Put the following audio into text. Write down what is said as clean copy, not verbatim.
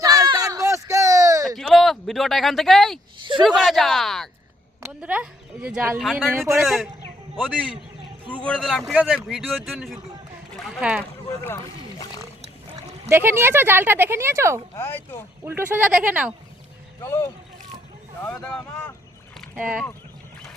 টানবো আজকে। চলো ভিডিওটা এখান থেকেই শুরু করা যাক। বন্ধুরা, এই যে জাল নিয়ে নেমে পড়েছে। ওদি শুরু করে দিলাম, ঠিক আছে, ভিডিওর জন্য শুধু। হ্যাঁ, দেখে নিয়েছো জালটা? দেখে নিয়েছো? এই তো। উল্টো সোজা দেখে নাও। চলো যাবে দেখা মা। হ্যাঁ।